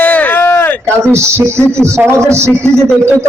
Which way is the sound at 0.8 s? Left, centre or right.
Right.